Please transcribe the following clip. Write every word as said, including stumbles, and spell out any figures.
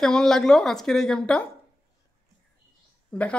কেমন লাগলো আজকের এই গেমটা? দেখা।